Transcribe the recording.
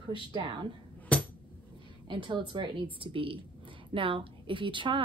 Push down until it's where it needs to be. Now, if you try